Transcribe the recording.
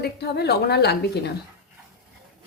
দেখতে হবে লবণ আর লাগবে কিনা।